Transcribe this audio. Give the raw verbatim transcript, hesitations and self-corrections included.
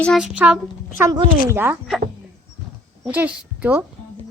사십삼 분입니다. 어쨌죠?